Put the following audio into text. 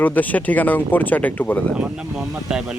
উদ্দেশ্যে ঠিকানা এবং পরিচয়টা একটু বলে দেন। আমার নাম মোহাম্মদ তাইব আলী।